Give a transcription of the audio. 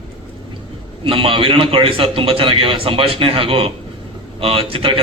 ನಮ್ಮ ವೀರಣ್ಣ ಕೊರಳಿ ಸರ್ ತುಂಬಾ ಚೆನ್ನಾಗಿ ಸಂಭಾಷಣೆ ಹಾಗೂ ಚಿತ್ರಕಥೆ.